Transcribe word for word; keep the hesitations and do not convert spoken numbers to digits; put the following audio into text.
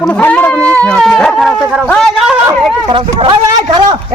কোনো সাইনবোর্ড আছে নি? খারাপ খারাপ। এই, এই, এই, খারাপ। এই, এই, খারাপ।